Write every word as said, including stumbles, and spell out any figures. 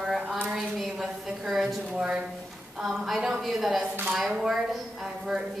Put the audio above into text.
For honoring me with the Courage Award. Um, I don't view that as my award. I view